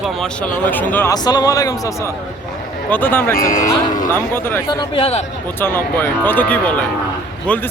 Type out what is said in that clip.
মার্শাল্লাহ, অনেক সুন্দর। আসসালামু আলাইকুম চাচা, কত দাম রাখছেন চাচা? দাম কত রাখছেন? 95,000। 95। কত কি বলে বলতে?